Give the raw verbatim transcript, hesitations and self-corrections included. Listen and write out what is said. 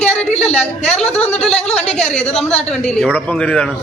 കയറിയിട്ടില്ലല്ലോ. കേരളത്തിൽ വന്നിട്ടില്ല ഞങ്ങൾ വണ്ടി കയറിയത്, തമിഴ്നാട്ട് വണ്ടിയിൽ. എവിടൊപ്പം കയറിയതാണ്?